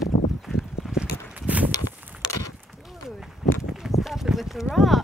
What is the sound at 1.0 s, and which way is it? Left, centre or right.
Walk, right.